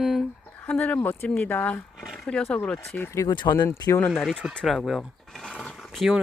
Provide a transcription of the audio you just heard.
하늘은 멋집니다. 흐려서 그렇지. 그리고 저는 비 오는 날이 좋더라고요. 비 오는